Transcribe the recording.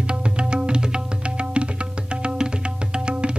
(no speech)